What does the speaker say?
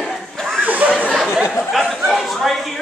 Got the quotes right here.